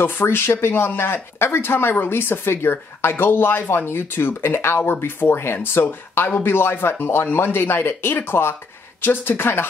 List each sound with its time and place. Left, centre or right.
0.0 s speech: left